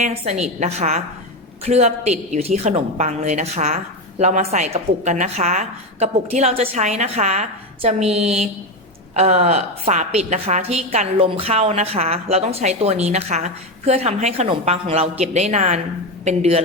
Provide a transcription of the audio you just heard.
งสนิทนะคะ เคลือบติดอยู่ที่ขนมปังเลยนะคะ เรามาใส่กระปุกกันนะคะ กระปุกที่เราจะใช้นะคะ จะมี ฝาปิดนะคะที่กันลมเข้านะคะ เราต้องใช้ตัวนี้นะคะ เพื่อทำให้ขนมปังของเราเก็บได้นานเป็นเดือน